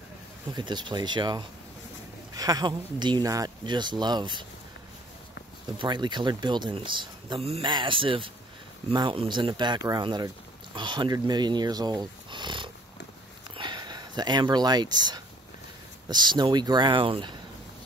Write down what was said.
Look at this place, y'all. How do you not just love the brightly colored buildings, the massive mountains in the background that are 100 million years old, the amber lights, the snowy ground.